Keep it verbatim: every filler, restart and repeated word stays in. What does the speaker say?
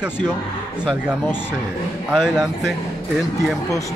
Salgamos eh, adelante en tiempos.